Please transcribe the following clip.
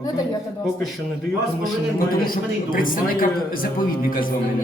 Не даєте доступ. Поки що не даю, тому що Вас повинен немає. Тому що представника заповідника з вами.